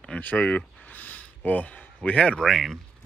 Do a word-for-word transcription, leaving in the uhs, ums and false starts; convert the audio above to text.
And show you. Well, we had rain.